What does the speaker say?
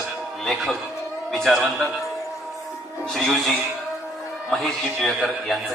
लेखक, विचारवंत श्रीयुजी महेशजी टिळेकर यांचं.